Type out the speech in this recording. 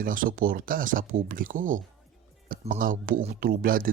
Nilang suporta sa publiko at mga buong true-blooded.